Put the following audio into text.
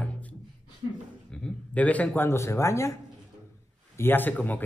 De vez en cuando se baña y hace como que